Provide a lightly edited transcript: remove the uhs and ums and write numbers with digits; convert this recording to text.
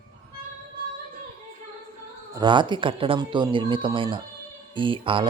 రాతి కట్టడంతో నిర్మితమైన ఈ ఆలయం.